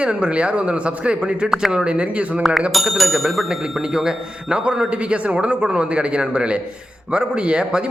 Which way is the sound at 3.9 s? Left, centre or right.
Centre.